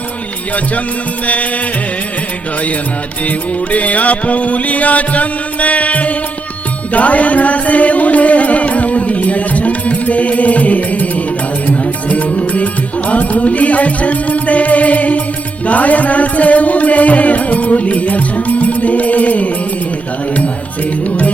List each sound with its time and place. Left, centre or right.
3.2 s music: left